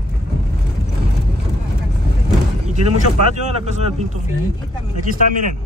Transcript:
Y tiene mucho patio la casa del Pinto. Sí, aquí está, miren.